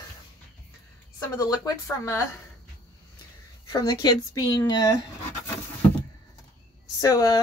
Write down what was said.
Some of the liquid from the kids being so